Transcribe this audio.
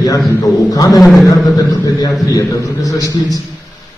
Pediatrică, o cameră de gardă pentru pediatrie, pentru că, să știți,